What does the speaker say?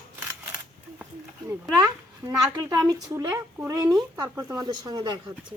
নারকেলটা আমি ছুলে করে নিই, তারপর তোমাদের সঙ্গে দেখাচ্ছি।